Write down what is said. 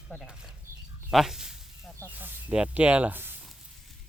ไป แดดแก่ล่ะ